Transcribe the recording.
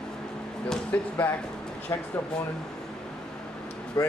Bill sits back, checks the opponent,